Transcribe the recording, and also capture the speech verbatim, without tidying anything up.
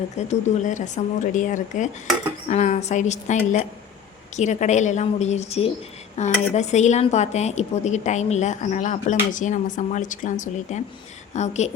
இருக்குது. தூதுவளை ரசமும் ரெடியாக இருக்குது. ஆனால் சைடிஷ் தான் இல்லை. கீரை கடையில் எல்லாம் முடிஞ்சிருச்சு. எதாவது செய்யலான்னு பார்த்தேன், இப்போதைக்கு டைம் இல்லை. அதனால் அப்பளம் வச்சே நம்ம சமாளிச்சுக்கலாம்னு சொல்லிட்டேன். ஓகே.